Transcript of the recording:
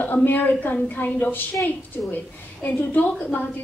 American kind of shape to it. And to talk about it.